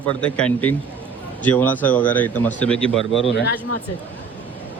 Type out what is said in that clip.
पडते कॅन्टीन जेवणाचं वगैरे इथं मस्तपैकी भरभरून आहे. राजमाच आहे.